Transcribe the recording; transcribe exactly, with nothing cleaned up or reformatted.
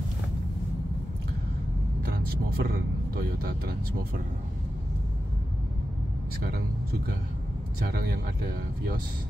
Transmover, Toyota Transmover. Sekarang juga jarang yang ada Vios.